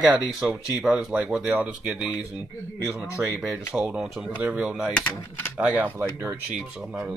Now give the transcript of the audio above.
Got these so cheap. I just like what they all just get these and use them a trade bag. Just hold on to them because they're real nice, and I got them for like dirt cheap, so I'm not really.